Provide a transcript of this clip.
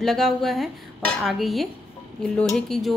लगा हुआ है और आगे ये लोहे की जो।